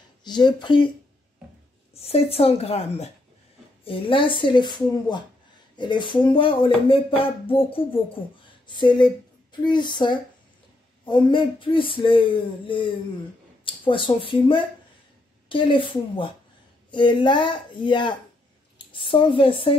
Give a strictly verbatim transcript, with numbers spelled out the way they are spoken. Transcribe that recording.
J'ai pris sept cents grammes. Et là, c'est les fumbwa. Et les fumbwa, on ne les met pas beaucoup, beaucoup. C'est les plus, hein, on met plus les, les poissons fumés que les fumbwa. Et là, il y a cent vingt-cinq.